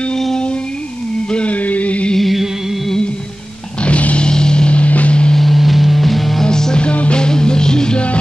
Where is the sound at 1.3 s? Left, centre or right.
Left.